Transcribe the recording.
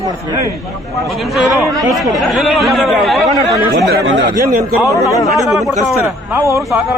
ಏನು ಎನ್ಕ್ವೈರಿ ಮಾಡಿ ನಿಮ್ಮನ್ನು ಕರೆಸ್ತಾರೆ. ನಾವು ಅವ್ರಿಗೆ ಸಹಕಾರ.